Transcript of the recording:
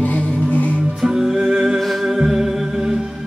Te.